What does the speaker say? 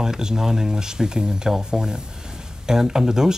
As non-English speaking in California. And under those